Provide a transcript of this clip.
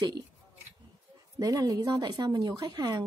Đấy là lý do tại sao mà nhiều khách hàng.